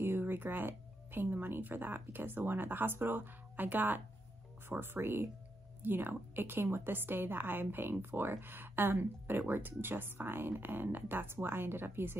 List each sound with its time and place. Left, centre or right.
0.0 s a woman's voice: right